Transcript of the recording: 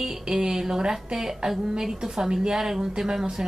Lograste algún mérito familiar, algún tema emocional.